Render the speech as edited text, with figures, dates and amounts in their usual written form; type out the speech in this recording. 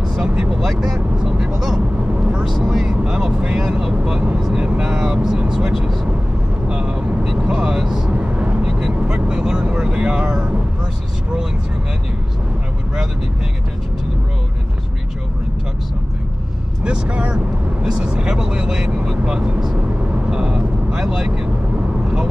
Some people like that, some people don't. Personally, I'm a fan of buttons and knobs and switches because you can quickly learn where they are versus scrolling through menus. I would rather be paying attention to the road and just reach over and touch something. In this car, this is heavily laden with buttons. I like it.